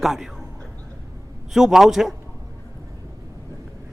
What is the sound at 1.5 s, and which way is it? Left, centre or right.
Speech, centre.